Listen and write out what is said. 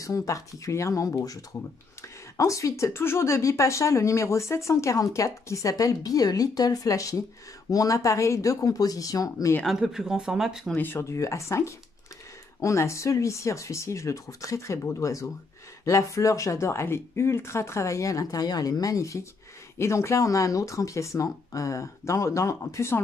Sont particulièrement beaux, je trouve. Ensuite, toujours de Bipacha, le numéro 744 qui s'appelle Be a Little Flashy, où on a pareil deux compositions, mais un peu plus grand format puisqu'on est sur du A5. On a celui-ci, alors celui-ci, je le trouve très très beau d'oiseau. La fleur, j'adore, elle est ultra travaillée à l'intérieur, elle est magnifique. Et donc là, on a un autre empiècement, plus en